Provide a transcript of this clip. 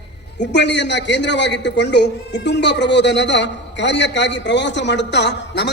ಹುಬ್ಬಳ್ಳಿಯನ್ನ ಕೇಂದ್ರವಾಗಿಟ್ಟುಕೊಂಡು ಕುಟುಂಬ ಪ್ರಬೋಧನದ ಕಾರ್ಯಕ್ಕಾಗಿ ಪ್ರವಾಸ ಮಾಡುತ್ತಾ.